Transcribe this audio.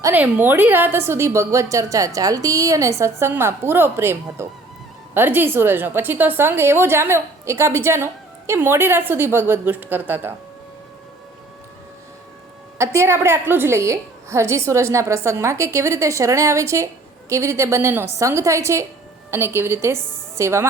અને મોડી રાત સુધી ભગવત ચર્ચા ચાલતી અને સત્સંગમાં પૂરો પ્રેમ હતો હરજી સૂરજનો. પછી તો સંગ એવો જામ્યો એકાબીજાનો કે મોડી રાત સુધી ભગવત ગોષ્ઠ કરતા હતા. અત્યારે આપણે આટલું જ લઈએ હરજી સૂરજના પ્રસંગમાં કે કેવી રીતે શરણે આવે છે, કેવી રીતે બંનેનો સંગ થાય છે અને કેવી રીતે સેવામાં.